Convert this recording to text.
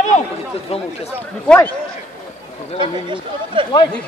Николай! Николай!